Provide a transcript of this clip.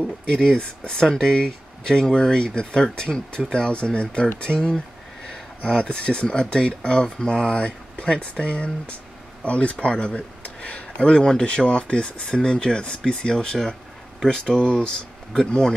It is Sunday, January the 13th, 2013. This is just an update of my plant stands, or at least part of it. I really wanted to show off this Sinningia Speciosa Bristol's Good Morning.